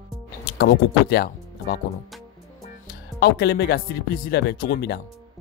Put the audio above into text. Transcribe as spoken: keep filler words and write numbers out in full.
Kabako ko tɛ yan, a b'a kɔnɔ. Aw kɛlen bɛ ka surprise labɛn cogo min na.